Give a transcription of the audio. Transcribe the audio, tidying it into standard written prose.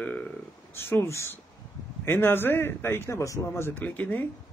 სულს ენაზე და იქნება სულ ამაზე ტლიკინი.